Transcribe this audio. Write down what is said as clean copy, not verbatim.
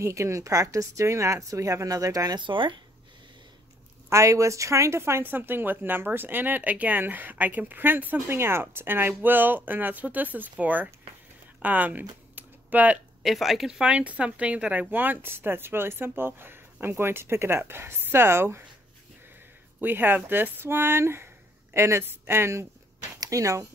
He can practice doing that. So we have another dinosaur. I was trying to find something with numbers in it. Again, I can print something out, and I will, and that's what this is for. But if I can find something that I want that's really simple, I'm going to pick it up. So we have this one, and you know,